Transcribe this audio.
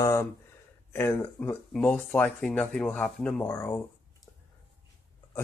And most likely nothing will happen tomorrow.